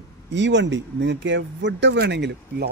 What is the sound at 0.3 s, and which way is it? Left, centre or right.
Speech, right.